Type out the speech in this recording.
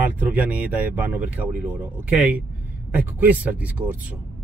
Altro pianeta e vanno per cavoli loro, ok? Ecco, questo è il discorso.